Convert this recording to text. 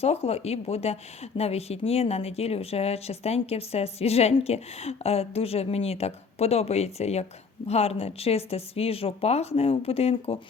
Сохло і буде на вихідні, на неділю вже чистеньке, все свіженьке. Дуже мені так подобається, як гарно, чисте, свіжо пахне у будинку.